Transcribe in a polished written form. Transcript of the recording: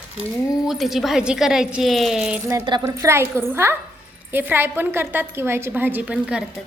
त्याची भाजी करायची आहे, नंतर आपण फ्राय करू. हा, हे फ्राय पण करतात किंवा याची भाजी पण करतात.